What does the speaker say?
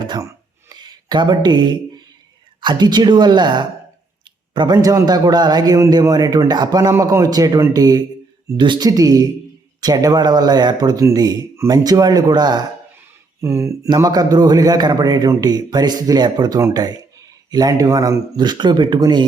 అర్థం. కాబట్టి అతి చెడు వల్ల ప్రపంచమంతా కూడా అలాగే ఉందేమో అనేటువంటి అపనమ్మకం వచ్చేటువంటి దుస్థితి చెడ్డవాళ్ళ వల్ల ఏర్పడుతుంది. మంచివాళ్ళు కూడా నమ్మకద్రోహులుగా కనపడేటువంటి పరిస్థితులు ఏర్పడుతూ ఉంటాయి. ఇలాంటివి మనం దృష్టిలో పెట్టుకుని.